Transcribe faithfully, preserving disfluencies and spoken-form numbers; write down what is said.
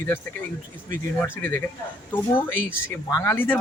বিদেশ থেকে, Ipswich university থেকে, তবুও এই সে বাঙালিদের।